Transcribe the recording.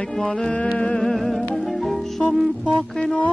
Qual è? Son poche.